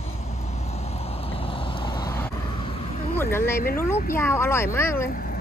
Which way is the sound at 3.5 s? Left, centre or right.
Left.